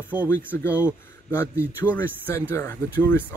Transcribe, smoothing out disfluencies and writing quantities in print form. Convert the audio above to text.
4 weeks ago that the tourist center, the tourist